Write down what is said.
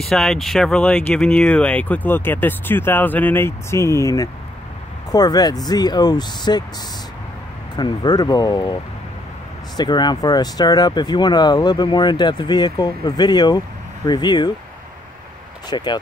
Side Chevrolet giving you a quick look at this 2018 Corvette Z06 convertible. Stick around for a startup. If you want a little bit more in-depth vehicle or video review, check out